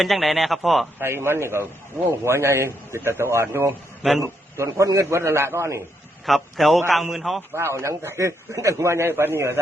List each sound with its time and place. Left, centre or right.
0.0 s a man's voice: centre
0.9 s a man's voice: right
5.0 s a man's voice: right
6.2 s a man's voice: centre
7.5 s a man's voice: right